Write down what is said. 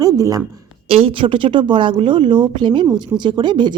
দিলাম। এই ছোট ছোট বড়াগুলো লো ফ্লেমে মুচমুচে করে ভেজে।